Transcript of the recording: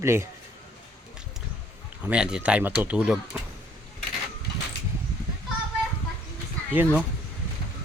Mamaya dito tayo matutulog. Yun, no?